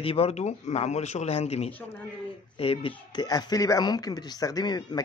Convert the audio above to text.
دي برضو معمولة شغل hand made. شغل hand made. بتقفلي بقى، ممكن بتستخدمي.